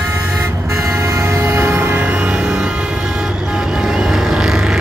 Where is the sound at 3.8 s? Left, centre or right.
Centre.